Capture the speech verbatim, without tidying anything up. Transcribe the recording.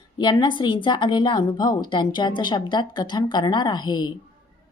यांना श्रींचा आलेला अनुभव त्यांच्याच शब्दात कथन करणार आहे.